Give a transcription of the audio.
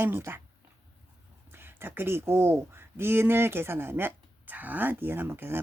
입니다. 자, 그리고 니은을 계산하면, 자, 니은 한번 계산해.